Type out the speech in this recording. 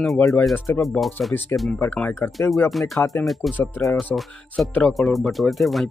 World wide स्तर पर box office के बम्पर कमाई करते हुए अपने खाते में कुल 1717 करोड़ बटोरे थे। वहीं।